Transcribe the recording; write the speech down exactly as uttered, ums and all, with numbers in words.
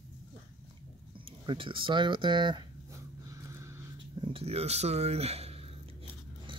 Right to the side of it there, and to the other side.